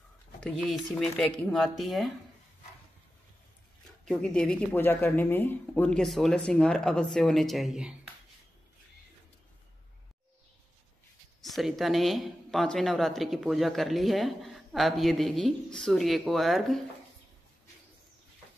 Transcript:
तो ये इसी में पैकिंग आती है, क्योंकि देवी की पूजा करने में उनके 16 श्रृंगार अवश्य होने चाहिए। सरिता ने पांचवें नवरात्रि की पूजा कर ली है। अब ये देगी सूर्य को अर्घ।